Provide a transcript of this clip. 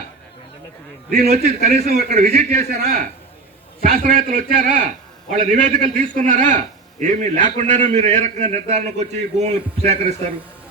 దీన్ని వచ్చి కనీసం ఇక్కడ విజిట్ చేశారా? శాస్త్రవేత్తలు వచ్చారా? వాళ్ళ నివేదికలు తీసుకున్నారా? ఏమీ లేకుండానే మీరు ఏ రకంగా నిర్ధారణకు వచ్చి భూములు సేకరిస్తారు?